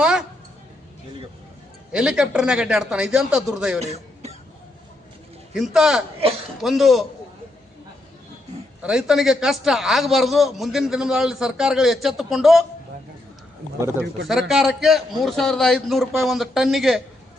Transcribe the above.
ಹೆಲಿಕಾಪ್ಟರ್ನಾಗ ಅಡ್ಡಾಡ್ತಾನೆ. ಇದೆಂತ ದುರ್ದೈವ ರೀ! ಇಂಥ ಒಂದು ರೈತನಿಗೆ ಕಷ್ಟ ಆಗಬಾರ್ದು. ಮುಂದಿನ ದಿನಗಳಲ್ಲಿ ಸರ್ಕಾರಗಳು ಎಚ್ಚೆತ್ತುಕೊಂಡು ಸರ್ಕಾರಕ್ಕೆ 3500 ರೂಪಾಯಿ ಒಂದು ಟನ್ನಿಗೆ.